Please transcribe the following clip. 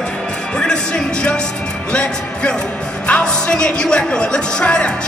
We're gonna sing Just Let Go. I'll sing it, you echo it. Let's try it out.